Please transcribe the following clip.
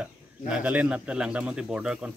Nagaland nat ta langdam ante border.